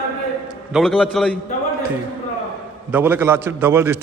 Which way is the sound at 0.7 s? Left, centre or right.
Centre.